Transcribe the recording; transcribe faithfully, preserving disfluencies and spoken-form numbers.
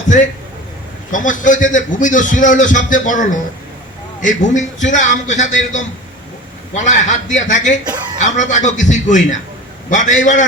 আছে। সমস্যা হচ্ছে যে ভূমিদস্যুরা হলো সবচেয়ে বড় লোক। এই ভূমিদস্যুরা আমাদের সাথে এরকম গলায় হাত দিয়ে থাকে, আমরা তাকে কিছুই করি না। বাট এইবার।